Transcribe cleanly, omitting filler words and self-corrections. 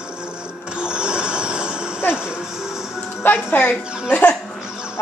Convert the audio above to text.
Thank you. Back to Perry.